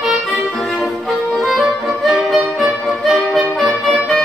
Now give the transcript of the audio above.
(no speech)